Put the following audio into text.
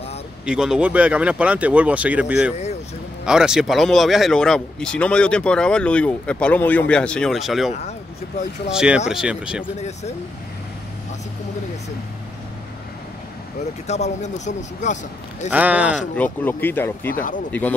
Y cuando vuelve a caminar para adelante, vuelvo a seguir el video. Ahora, si el palomo da viaje, lo grabo. Y si no me dio tiempo a grabar, lo digo, el palomo dio un viaje, señores, y salió. Siempre ha dicho la verdad, Siempre, siempre, siempre. Tiene que ser. Así como tiene que ser. Pero el que está palomeando solo en su casa. Ah, los quita, los quita. Claro, y cuando